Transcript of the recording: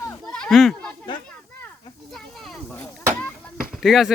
ঠিক আছে।